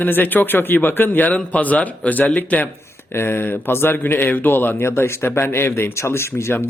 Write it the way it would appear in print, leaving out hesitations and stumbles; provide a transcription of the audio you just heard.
Kendinize çok çok iyi bakın. Yarın pazar, özellikle pazar günü evde olan ya da işte ben evdeyim çalışmayacağım.